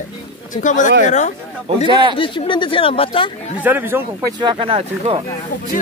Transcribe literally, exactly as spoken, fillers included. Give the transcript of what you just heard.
Chingko madak ro. Discipline de nambata. Misale bisong kokpai chuakana chingko.